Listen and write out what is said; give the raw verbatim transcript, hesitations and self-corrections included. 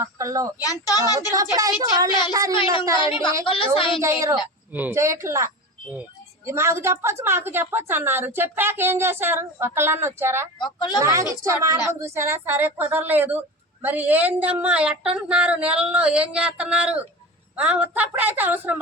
ఒక్కళ్ళు ఎంతో మంది చెప్పి చెప్పి అలసిపోయినాం కానీ ఒక్కళ్ళు సాయం చేయరు. చేయట్లా. ఇది మాకు చెప్పొచ్చు, మాకు చెప్పొచ్చు అన్నారు. చెప్పాక ఏం చేశారు? ఒక్కళ్ళన్న వచ్చారా? ఒక్కళ్ళు లాగిచ్చే మార్గం చూసారా? సరే కుదరలేదు. మరి ఏందమ్మా ఎట్టంటున్నారు? నెలలో ఏం చేస్తున్నారు? ఆ, ఉత్తప్పుడైతే అవసరం.